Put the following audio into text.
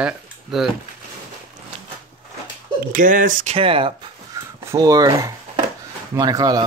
The gas cap for Monte Carlo.